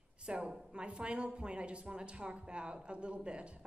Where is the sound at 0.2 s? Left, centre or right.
Centre.